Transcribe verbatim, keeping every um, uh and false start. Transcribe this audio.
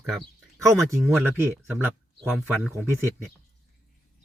ครับ เข้ามากี่งวดแล้วพี่สำหรับความฝันของพี่สิทธิ์เนี่ย